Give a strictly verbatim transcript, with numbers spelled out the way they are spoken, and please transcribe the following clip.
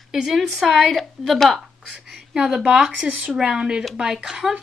Is inside the box. Now the box is surrounded by